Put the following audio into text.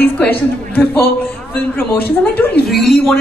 These questions before film promotions. I'm like, do you really want